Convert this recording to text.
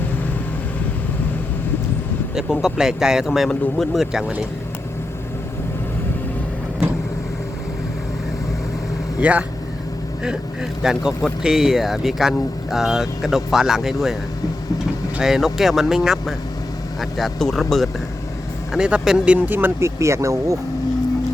แต่ผมก็แปลกใจทำไมมันดูมืดๆจังวันนี้ ยะ จานกบกดที่มีการ กระดกฝาหลังให้ด้วย ไอ้นกแก้วมันไม่งับนะ อาจจะตูดระเบิดนะ อันนี้ถ้าเป็นดินที่มันเปียกๆนะโอ้โห